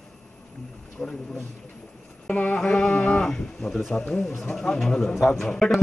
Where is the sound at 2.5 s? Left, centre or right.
Centre.